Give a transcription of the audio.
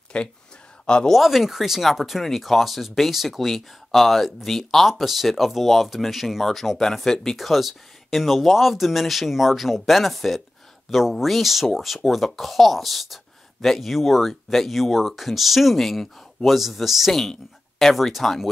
Okay. The law of increasing opportunity cost is basically the opposite of the law of diminishing marginal benefit, because in the law of diminishing marginal benefit, the resource or the cost that you were consuming was the same every time.